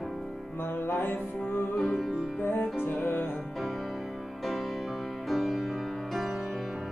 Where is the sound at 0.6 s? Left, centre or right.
Left.